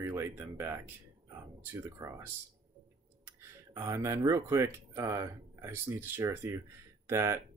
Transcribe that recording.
Relate them back to the cross. And then real quick, I just need to share with you that